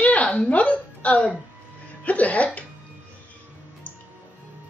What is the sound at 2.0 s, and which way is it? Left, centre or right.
Speech, centre.